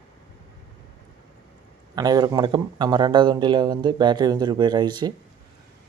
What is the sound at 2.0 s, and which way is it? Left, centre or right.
Speech, centre.